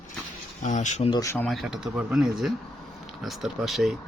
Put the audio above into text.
সুন্দর সময় কাটাতে পারবেন। এই যে রাস্তার পাশেই।